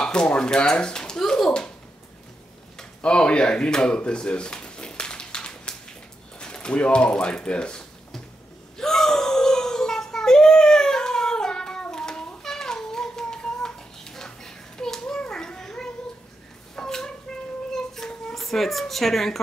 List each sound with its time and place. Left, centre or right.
0.0 s speech: left
3.0 s drawer open or close: left
6.4 s speech: left
8.7 s wail: centre
11.8 s a sound: centre